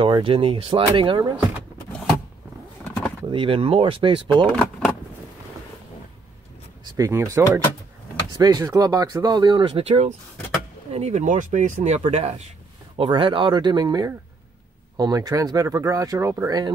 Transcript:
Storage in the sliding armrest with even more space below. Speaking of storage, spacious glove box with all the owner's materials and even more space in the upper dash. Overhead auto dimming mirror, HomeLink transmitter for garage door opener, and